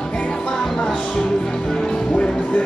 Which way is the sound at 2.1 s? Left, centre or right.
Left.